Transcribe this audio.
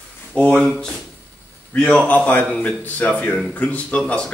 Und wir arbeiten mit sehr vielen Künstlern aus der